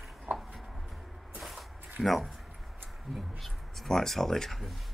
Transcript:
No. It's quite solid.